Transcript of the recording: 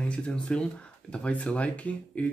Najdziecie ten film, dawajcie lajki i.